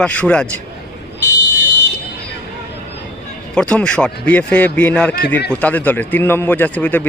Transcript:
সুরাজ প্রথম shot BFA BNR Khidirpur তাদের দলের 3 নম্বর জার্সি।